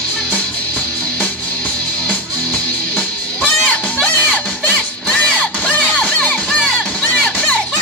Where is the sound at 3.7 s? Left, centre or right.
Left.